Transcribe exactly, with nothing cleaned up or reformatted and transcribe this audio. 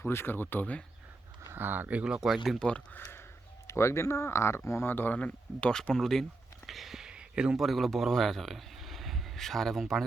পরিষ্কার করতে হবে। আর এগুলো কয়েকদিন পর, কয়েকদিন না, আর মনে হয় ধরেন দশ পনেরো দিন এরকম পর এগুলো বড় হয়ে যাবে। সার এবং পানি।